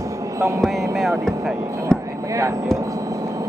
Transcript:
ต้องไม่เอาดินใส่ข้างหลังให้มันยันเยอะ